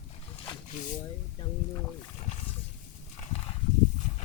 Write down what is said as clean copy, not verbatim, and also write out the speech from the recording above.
สวยจังเลย